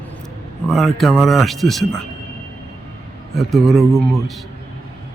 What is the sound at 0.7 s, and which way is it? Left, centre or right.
A man's voice, centre.